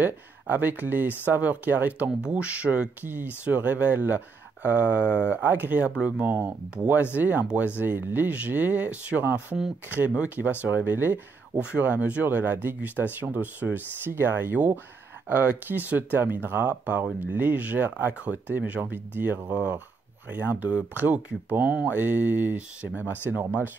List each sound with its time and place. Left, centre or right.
0.0 s speech: right
5.1 s speech: left
5.4 s speech: right
22.0 s speech: right